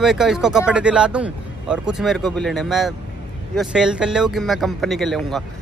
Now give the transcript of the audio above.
भाई इसको कपड़े दिला दूं और कुछ मेरे को भी लेने। मैं यो सेल से ले कि मैं कंपनी के लेऊंगा।